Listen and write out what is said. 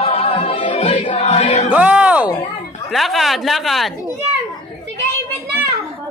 Go! Lakad, lakad. Sige, ipit na!